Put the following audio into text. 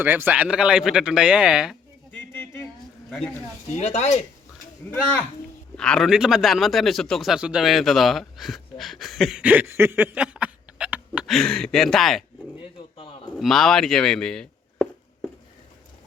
రేపు సాయంత్రకాలం అయిపోయేటట్టుండయే. ఆ రెండింటి మధ్య హనుమంత్ గారిని సుత్తు ఒకసారి చూద్దాం ఏమవుతుందో. ఎంత మావాడికి ఏమైంది?